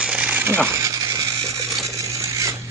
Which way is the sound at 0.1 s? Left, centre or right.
Right.